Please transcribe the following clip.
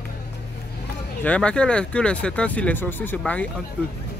J'ai remarqué que ces temps-ci, les sorciers se marient entre eux.